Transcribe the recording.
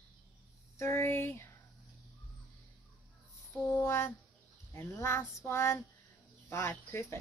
3, 4, and last one, 5. Perfect.